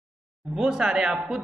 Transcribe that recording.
वो सारे आपको।